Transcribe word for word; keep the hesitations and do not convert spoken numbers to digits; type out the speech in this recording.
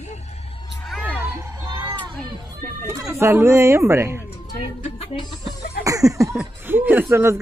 Salude ahí, hombre. Son los